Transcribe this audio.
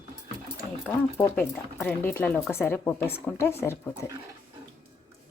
ఇక పోపేద్దాం. రెండిట్లలో ఒకసారి పోపేసుకుంటే సరిపోతుంది.